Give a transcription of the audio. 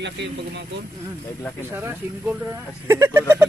Laki yung pagumangkon. Laki na. Sara single ra. Single ra.